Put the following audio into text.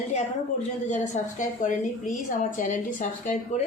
চ্যানেলটি এখনও পর্যন্ত যারা সাবস্ক্রাইব করেনি, প্লিজ আমার চ্যানেলটি সাবস্ক্রাইব করে।